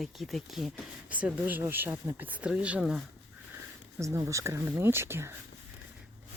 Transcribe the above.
Такі, все дуже ошатно підстрижено. Знову ж крамнички.